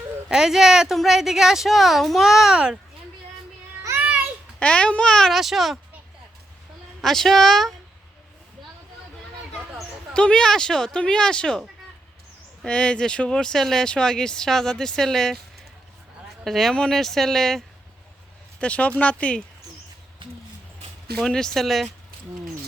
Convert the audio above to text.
এই যে তোমরা এদিকে আসো। উমর, এই উমর আসো, আসো, তুমিও আসো, তুমিও আসো। এই যে শুভর ছেলে, সোহাগীর শাহজাদির ছেলে, রেমনের ছেলে, তো সব নাতি, বোনের ছেলে।